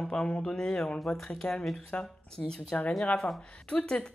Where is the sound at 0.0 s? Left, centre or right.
Centre.